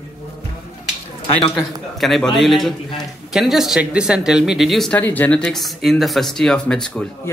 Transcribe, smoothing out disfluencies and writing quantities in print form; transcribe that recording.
Hi doctor, can I bother you a little? Hi. Can you just check this and tell me, did you study genetics in the first year of med school?